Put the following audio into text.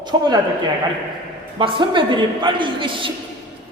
초보자들끼리 막 선배들이 빨리 이게.